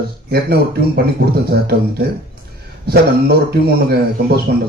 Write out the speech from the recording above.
ஏற்கனவே ஒரு டியூன் பண்ணி கொடுத்தேன் சார்கிட்ட வந்துட்டு. சார், நான் இன்னொரு டியூன் ஒன்று கம்போஸ் பண்ணுறேன்.